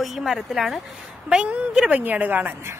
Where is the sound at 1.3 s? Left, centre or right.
Centre.